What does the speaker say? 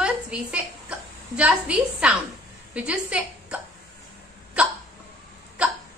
Words we say k, just the sound. We just say k, k, k.